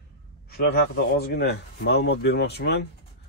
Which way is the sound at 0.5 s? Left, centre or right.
Left.